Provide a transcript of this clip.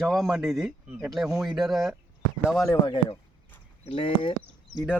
જવા માંડી હતી. એટલે હું ઈડર દવા લેવા ગયો, એટલે ઈડર.